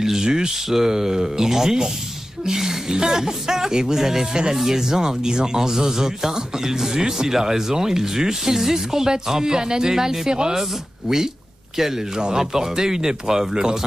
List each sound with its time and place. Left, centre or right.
0.0 s speech: centre